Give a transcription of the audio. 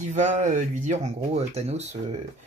Il va lui dire en gros Thanos,